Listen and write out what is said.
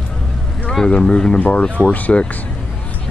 Okay, they're moving the bar to 4.6.